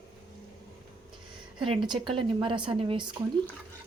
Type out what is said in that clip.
2 చెక్కల నిమ్మరసాన్ని వేసుకొని.